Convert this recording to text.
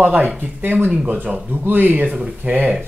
있기 때문인 거죠. 누구에 의해서 그렇게?